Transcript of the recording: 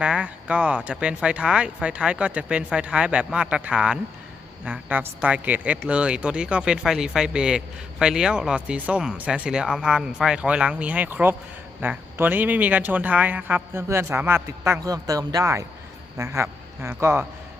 นะก็จะเป็นไฟท้าย ไฟท้ายก็จะเป็นไฟท้ายแบบมาตรฐาน นะตามสไตล์เกรด S เลย ตัวนี้ก็เป็นไฟหรี่ไฟเบรก ไฟเลี้ยวหลอดสีส้ม แสงสีเหลืองอำพันไฟถอยหลังมีให้ครบนะตัวนี้ไม่มีกันชนท้ายนะครับ เพื่อนๆสามารถติดตั้งเพิ่มเติมได้ นะครับก็